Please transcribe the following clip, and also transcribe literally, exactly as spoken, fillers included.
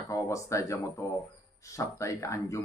অবস্থায় যেমতো সাপ্তাহিক আঞ্জুমান।